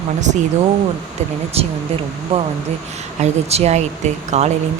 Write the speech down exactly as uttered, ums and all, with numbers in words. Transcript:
மனசு ஏதோ ஒருத்தர் நினச்சி வந்து ரொம்ப வந்து அழுகச்சியாகிடுது. காலையிலேருந்து.